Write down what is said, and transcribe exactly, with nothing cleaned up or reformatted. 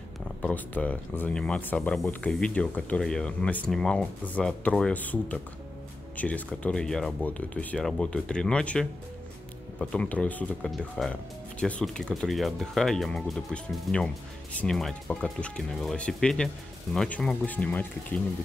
Просто заниматься обработкой видео, которое я наснимал за трое суток, через которые я работаю. То есть я работаю три ночи, потом трое суток отдыхаю. В те сутки, которые я отдыхаю, я могу, допустим, днем снимать покатушки на велосипеде, ночью могу снимать какие-нибудь.